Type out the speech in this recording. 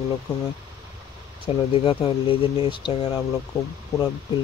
लोग को मैं चलो दिखाता हूँ लेजेंडरी स्ट्राइकर आप लोग को पूरा।